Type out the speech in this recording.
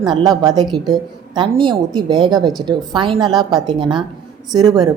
நல்லா வதக்கிட்டு தண்ணியை ஊற்றி வேக வச்சுட்டு ஃபைனலாக பார்த்திங்கன்னா சிறுபருப்பு.